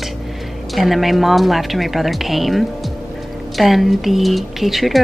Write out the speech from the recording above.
And then my mom left and my brother came. Then the Keytruda